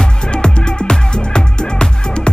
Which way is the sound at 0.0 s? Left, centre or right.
Left.